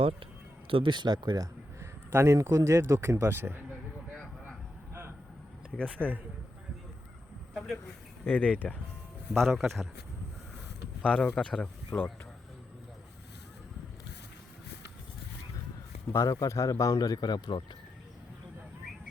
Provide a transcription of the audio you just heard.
Plot 24 lakh করে, তানিন কুঞ্জের দক্ষিণ পাশে, ঠিক আছে। এইটা 12 কাঠার, 12 কাঠার প্লট, 12 কাঠার বাউন্ডারি করা প্লট।